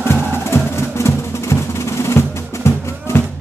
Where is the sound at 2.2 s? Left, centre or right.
Left.